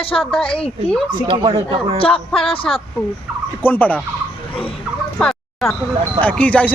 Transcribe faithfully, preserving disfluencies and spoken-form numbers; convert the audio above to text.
সর্দার এই কি চকপাড়া সাতপুর। কোন পাড়া? আহ, কি চাইছে?